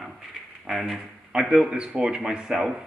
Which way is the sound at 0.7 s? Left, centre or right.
Centre.